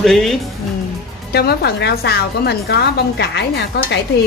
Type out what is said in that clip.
Đi. Ừ. Trong cái phần rau xào của mình có bông cải nè, có cải thìa.